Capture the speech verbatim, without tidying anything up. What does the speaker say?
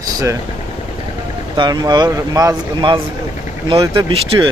তার মাঝ মাঝ নদীতে বৃষ্টি হয়েছে।